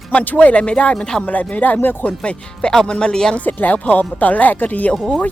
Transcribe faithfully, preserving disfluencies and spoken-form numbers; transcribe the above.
มันช่วยอะไรไม่ได้มันทำอะไรไม่ได้เมื่อคนไปไปเอามันมาเลี้ยงเสร็จแล้วพอตอนแรกก็ดีโอ้ย